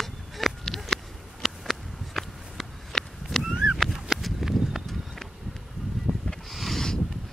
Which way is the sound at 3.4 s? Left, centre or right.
Centre.